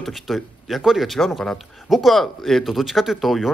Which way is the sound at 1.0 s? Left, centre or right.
Centre.